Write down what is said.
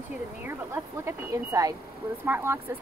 To the mirror, but let's look at the inside. With a SmartLock system.